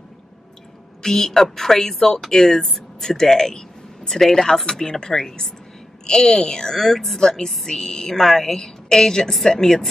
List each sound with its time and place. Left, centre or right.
1.0 s speech: centre